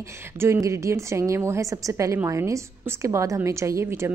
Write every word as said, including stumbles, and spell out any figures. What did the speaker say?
जो इंग्रेडिएंट्स चाहिए वो है सबसे पहले मायोनीज, उसके बाद हमें चाहिए विटामिन।